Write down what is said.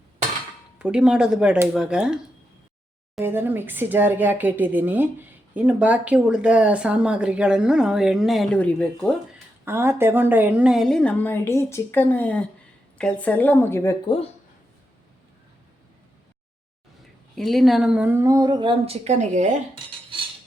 ಪುಡಿ ಮಾಡೋದು ಬೇಡ ಇವಾಗ. ಇದನ್ನು ಮಿಕ್ಸಿ ಜಾರಿಗೆ ಹಾಕಿಟ್ಟಿದ್ದೀನಿ. ಇನ್ನು ಬಾಕಿ ಉಳಿದ ಸಾಮಗ್ರಿಗಳನ್ನು ನಾವು ಎಣ್ಣೆಯಲ್ಲಿ ಹುರಿಬೇಕು. ಆ ತಗೊಂಡ ಎಣ್ಣೆಯಲ್ಲಿ ನಮ್ಮ ಇಡೀ ಚಿಕನ್ ಕೆಲಸ ಎಲ್ಲ ಮುಗಿಬೇಕು. ಇಲ್ಲಿ ನಾನು 300 ಗ್ರಾಮ್ ಚಿಕನಿಗೆ.